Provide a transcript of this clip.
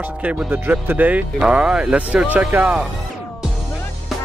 Came with the drip today. All right, let's go check out.